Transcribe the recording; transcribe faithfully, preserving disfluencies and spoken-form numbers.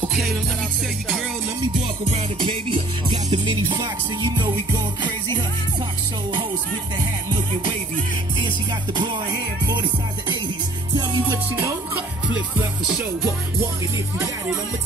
Okay, now let me tell you, girl, let me walk around it, baby. Got the mini fox and you know we going crazy, huh? Talk show host with the hat looking wavy. And she got the blonde hair, more the size of eighties. Tell me what you know, huh? Flip flop for show, huh? Walking if you got it, I'ma